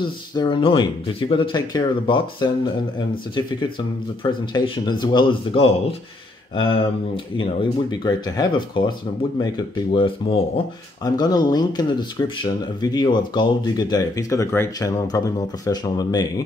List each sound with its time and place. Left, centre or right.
0.0 s speech: centre
4.2 s speech: left
8.0 s speech: centre